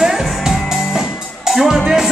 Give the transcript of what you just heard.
Dance? You want to dance?